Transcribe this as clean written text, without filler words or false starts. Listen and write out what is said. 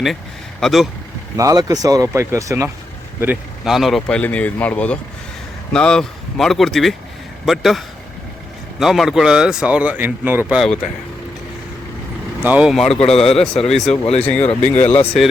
ಅದು 4000 ರೂಪಾಯಿ ಖರ್ಚನ್ನು ಬರೀ 400 ರೂಪಾಯಲ್ಲಿ ನೀವು ಇದು ಮಾಡ್ಬೋದು. ನಾವು ಮಾಡಿಕೊಡ್ತೀವಿ, ಬಟ್ ನಾವು ಮಾಡ್ಕೊಡೋದಾದ್ರೆ 1800 ರೂಪಾಯಿ ಆಗುತ್ತೆ. ನಾವು ಮಾಡಿಕೊಡೋದಾದರೆ service, polishing, rubbing ಎಲ್ಲ ಸೇರಿ.